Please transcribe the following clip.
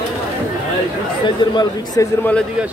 Big সাইজের মাল, big সাইজের মাল এদিকে।